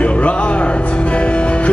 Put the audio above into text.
Your art.